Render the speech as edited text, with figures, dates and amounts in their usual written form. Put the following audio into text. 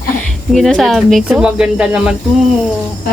Ginasabi ko. Maganda naman to.